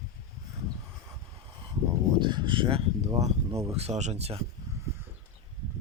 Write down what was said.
От, ще два нових саджанця.